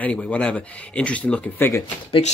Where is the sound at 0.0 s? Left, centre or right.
Centre.